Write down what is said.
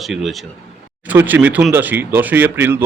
রয়েছেন। হচ্ছে মিথুন রাশি, 10ই এপ্রিল।